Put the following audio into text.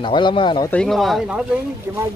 Nổi lắm á, nổi tiếng lắm á. Nổi tiếng.